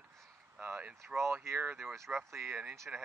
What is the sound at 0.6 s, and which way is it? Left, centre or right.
Speech, right.